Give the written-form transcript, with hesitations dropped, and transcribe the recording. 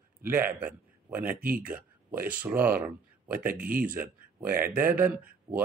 لعبا ونتيجة وإصرارا وتجهيزا وإعدادا.